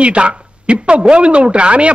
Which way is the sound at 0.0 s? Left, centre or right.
Right.